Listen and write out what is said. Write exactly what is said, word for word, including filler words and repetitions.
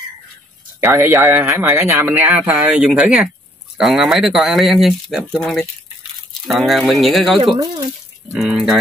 Rồi bây giờ hãy mời cả nhà mình ra dùng thử nha. Còn mấy đứa con ăn đi, ăn đi, chúng ăn đi. Còn mình những cái gói của ừ, rồi.